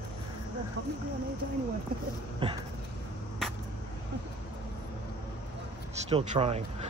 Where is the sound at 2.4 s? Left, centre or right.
Centre.